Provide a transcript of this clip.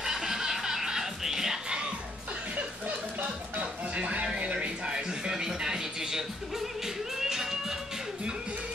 She's never gonna retire. She's gonna be 92. She'll.